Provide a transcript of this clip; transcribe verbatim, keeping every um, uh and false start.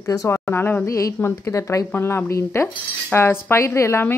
So அதனால் வந்து eight மந்த்துக்கு இதை ட்ரை பண்ணலாம் அப்படின்ட்டு. ஸ்பைடர் எல்லாமே.